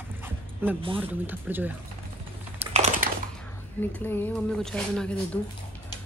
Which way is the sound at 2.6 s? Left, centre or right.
Centre.